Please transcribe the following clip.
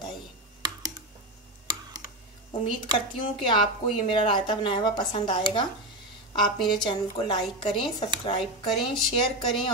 ये उम्मीद करती हूँ कि आपको ये मेरा रायता बनाया हुआ पसंद आएगा। आप मेरे चैनल को लाइक करें, सब्सक्राइब करें, शेयर करें।